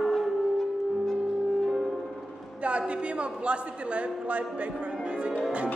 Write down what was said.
Da, tip ima vlastiti live background music.